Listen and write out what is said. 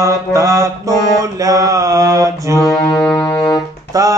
ता तो ल्याज्यो।